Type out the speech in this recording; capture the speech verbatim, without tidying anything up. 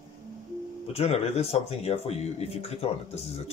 But generally, there's something here for you if you click on it. This is a